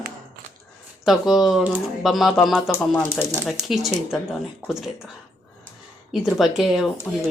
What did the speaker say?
ತಗೋ ಬಮ್ಮ ಬಮ್ಮ ತಗೊಮ್ಮ ಅಂತ ಇದ್ನಲ್ಲ, ಕೀ ಚೈನ್ ತಂದವನೆ ಕುದುರೆದು. ಇದ್ರ ಬಗ್ಗೆ ಒಂದು.